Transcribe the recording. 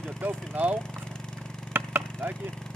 Até o final. Like.